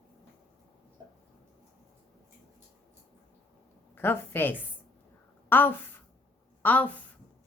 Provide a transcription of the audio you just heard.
Kafes. Af, af.